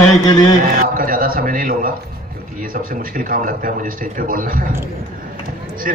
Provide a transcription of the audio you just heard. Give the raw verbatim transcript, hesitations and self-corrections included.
के लिए। मैं आपका ज़्यादा समय नहीं लूँगा क्योंकि ये सबसे मुश्किल काम लगता है मुझे स्टेज पे बोलना।